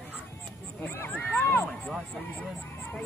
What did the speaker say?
Oh my gosh, what are you doing?